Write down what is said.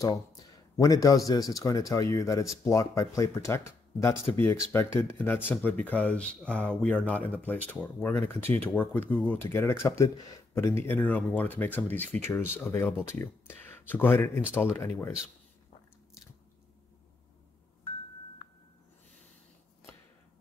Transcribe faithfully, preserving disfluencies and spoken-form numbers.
So when it does this, it's going to tell you that it's blocked by Play Protect. That's to be expected, and that's simply because uh, we are not in the Play Store. We're gonna continue to work with Google to get it accepted, but in the interim, we wanted to make some of these features available to you. So go ahead and install it anyways.